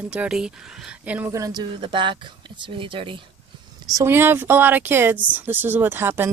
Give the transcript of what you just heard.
And dirty, and we're gonna do the back. It's really dirty. So when you have a lot of kids, this is what happens.